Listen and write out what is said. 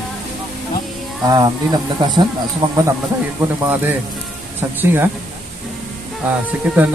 Angni namnikasan, na·simangba namnikaigenko nimangade chanchienga. Secretary.